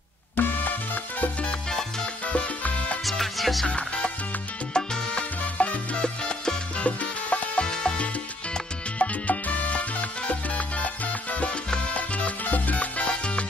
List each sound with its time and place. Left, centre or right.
0.4 s salsa music: left
1.7 s salsa music: centre
2.3 s salsa music: left
3.1 s music: centre
3.6 s music: left
4.7 s salsa music: left
5.6 s salsa music: left
5.9 s salsa music: left
6.9 s salsa music: left
7.6 s music: centre
8.9 s salsa music: left